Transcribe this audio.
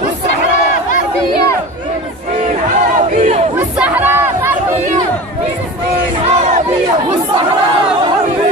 والصحراء غربية، فلسطين عربية، والصحراء غربية، فلسطين عربية، والصحراء غربية.